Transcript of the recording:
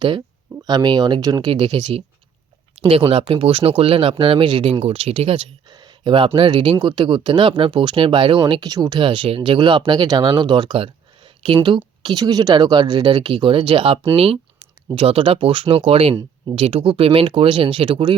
আমি অনেকজনকেই দেখেছি। দেখুন, আপনি প্রশ্ন করলেন, আপনার আমি রিডিং করছি, ঠিক আছে? এবার আপনার রিডিং করতে করতে না আপনার প্রশ্নের বাইরেও অনেক কিছু উঠে আসে যেগুলো আপনাকে জানানো দরকার। কিন্তু কিছু কিছু taro card reader কী করে যে আপনি যতটা প্রশ্ন করেন, যেটুকু পেমেন্ট করেছেন সেটুকুরই।